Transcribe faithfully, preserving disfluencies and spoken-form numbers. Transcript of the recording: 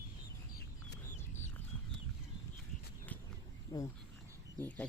เออ นี่ก็